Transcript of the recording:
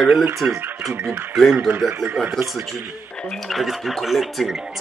Relatives to be blamed on that, like, oh, that's the juju. Like it's been collecting.